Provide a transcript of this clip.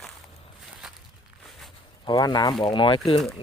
เพราะว่าน้ำออกน้อยคือ